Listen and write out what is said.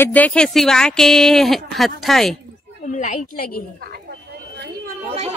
देखे शिवा के हत्था है। लाइट लगी है।